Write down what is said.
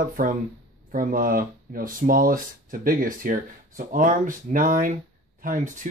From you know, smallest to biggest here. So arms, 9 times 2.